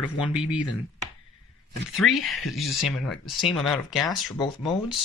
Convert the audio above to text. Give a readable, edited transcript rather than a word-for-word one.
Of 1 BB than 3, because it uses the same amount of gas for both modes.